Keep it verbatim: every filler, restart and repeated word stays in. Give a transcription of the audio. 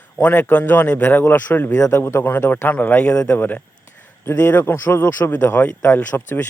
অনেকক্ষণ যখন এই ভেড়াগুলোর শরীর ভিজা থাকবো তখন হয়তো ঠান্ডা লাগে যেতে পারে। যদি এরকম সুযোগ সুবিধা হয় তাহলে সবচেয়ে বেশি।